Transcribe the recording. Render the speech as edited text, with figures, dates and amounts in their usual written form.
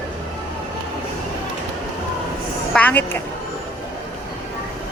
Pangit ka.